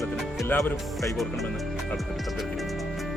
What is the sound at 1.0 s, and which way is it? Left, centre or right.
Speech, centre.